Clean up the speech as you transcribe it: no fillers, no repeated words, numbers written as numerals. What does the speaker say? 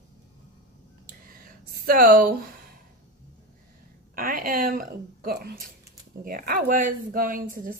So I was going to just